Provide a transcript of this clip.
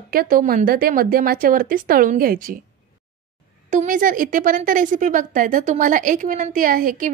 शक्यतो मंद ते मध्यम आचेवरतीच तळून घ्यायची. तुम्ही जर इथेपर्यंत रेसिपी बघताय तर तुम्हाला एक विनंती आहे की.